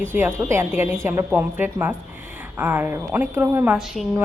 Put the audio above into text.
কিছুই আসলো। তো এখান থেকে নিয়েছি আমরা পমফ্রেট মাছ, আর অনেক রকমের মাছ, শিং।